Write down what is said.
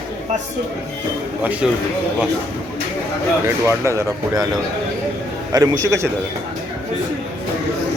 500. 500 रुपये. वा, रेट वाढला जरा पुढे आल्यावर. अरे, मुशी कसे दादा?